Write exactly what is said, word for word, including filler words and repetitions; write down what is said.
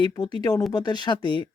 এই প্রতিটা অনুপাতের সাথে।